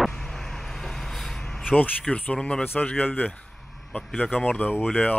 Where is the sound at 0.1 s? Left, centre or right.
Centre.